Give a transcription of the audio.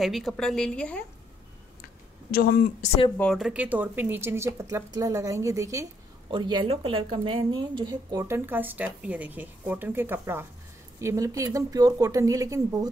Heavy कपड़ा ले लिया है जो हम सिर्फ बॉर्डर के तौर पे नीचे नीचे पतला पतला लगाएंगे। देखिए, और येलो कलर का मैंने जो है कॉटन का स्टेप, ये देखिए कॉटन के कपड़ा, ये मतलब कि एकदम प्योर कॉटन नहीं है लेकिन बहुत।